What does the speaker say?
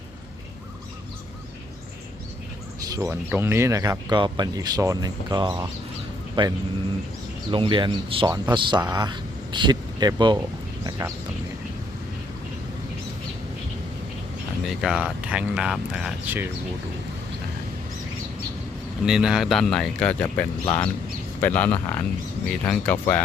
ส่วนตรงนี้นะครับก็เป็นอีกโซนหนึ่งก็ เป็น โรงเรียนสอนภาษา Kid Able นะครับตรงนี้ อันนี้ก็แท้งน้ำนะฮะชื่อวูดูนะฮะ อันนี้นะฮะด้านในก็จะเป็นร้านอาหารมีทั้งกาแฟ